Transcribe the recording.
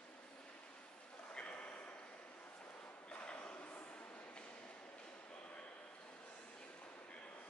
Genau.